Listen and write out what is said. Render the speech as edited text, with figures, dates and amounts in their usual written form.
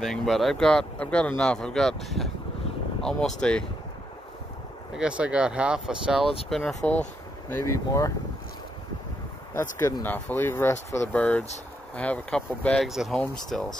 But I've got enough. I've got almost a, I guess I got half a salad spinner full, maybe more. That's good enough. I'll leave the rest for the birds. I have a couple bags at home still.